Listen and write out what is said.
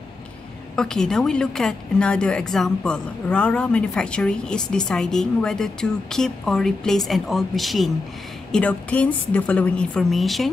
Okay, now we look at another example. Rara Manufacturing is deciding whether to keep or replace an old machine. It obtains the following information.